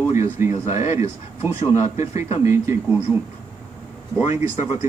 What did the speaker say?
E as linhas aéreas funcionar perfeitamente em conjunto. Boeing estava